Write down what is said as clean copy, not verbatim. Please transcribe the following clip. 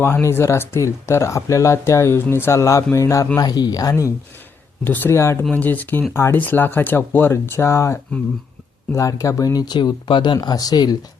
वाहने जर असतील तर आपल्याला त्या योजनेचा लाभ मिळणार नाही. आणि दुसरी अट म्हणजेच की 2.5 लाखाच्या वर ज्या लाडक्या बहिणीचे उत्पादन असेल.